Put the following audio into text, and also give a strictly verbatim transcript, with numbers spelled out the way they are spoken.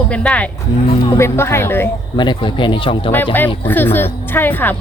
รูเบนได้ อืม ครูเบนก็ให้เลย ไม่ได้เผยแพร่ในช่องแต่ว่าจะให้คนที่มา คือคือใช่ค่ะ